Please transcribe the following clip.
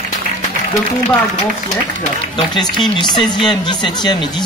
De combat grand siècle. Donc l'escrime du 16e, 17e et